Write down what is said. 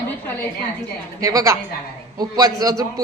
हे बघा, उपवास अजून.